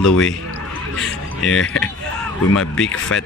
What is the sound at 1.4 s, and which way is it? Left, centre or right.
Speech, left.